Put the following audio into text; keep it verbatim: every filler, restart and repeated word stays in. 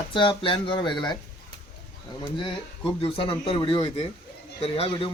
आजचा प्लॅन जरा वेगळा आहे, म्हणजे खूप दिवसानंतर व्हिडिओ येते, तर ह्या व्हिडिओ.